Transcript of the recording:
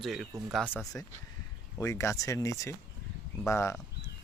যে এরকম গাছ আছে, ওই গাছের নিচে বা।